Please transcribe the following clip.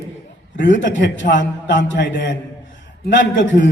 หรือตะเข็บชานตามชายแดน นั่นก็คือ